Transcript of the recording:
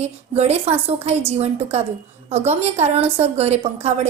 ગળે ફાંસો ખાઈ જીવન ટૂંકાવ્યું. અગમ્ય કારણોસર ઘરે પંખા વડે.